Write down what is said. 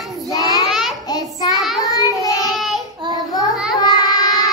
J'aime et s'abonner. Au revoir.